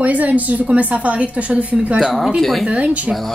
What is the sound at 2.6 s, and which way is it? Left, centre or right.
Speech, right.